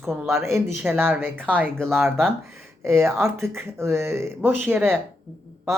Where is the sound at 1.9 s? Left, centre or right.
Right.